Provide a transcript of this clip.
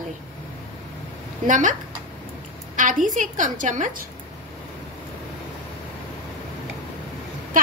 लें। नमक आधी से कम चम्मच।